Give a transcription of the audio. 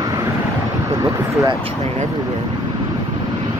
Been looking for that train everywhere.